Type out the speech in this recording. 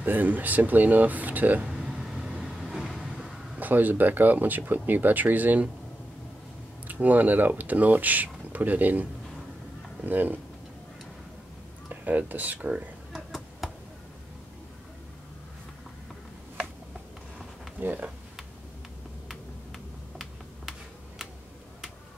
Then simply enough to close it back up once you put new batteries in. Line it up with the notch, put it in, and then add the screw. Yeah.